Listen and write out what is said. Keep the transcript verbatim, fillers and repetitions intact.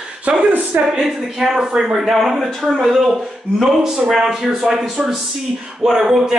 So I'm gonna step into the camera frame right now, and I'm gonna turn my little notes around here so I can sort of see what I wrote down.